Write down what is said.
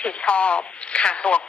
ผิดชอบ ค่ะ ตัว